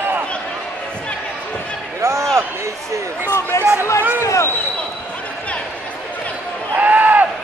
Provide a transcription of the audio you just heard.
Get up, Mason. Come on, Mason, let's go.